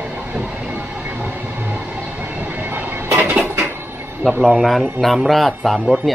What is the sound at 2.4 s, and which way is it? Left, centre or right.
Train, right.